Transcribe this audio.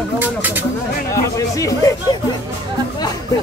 Pues sí.